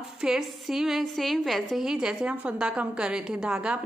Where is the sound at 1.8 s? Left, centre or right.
Centre.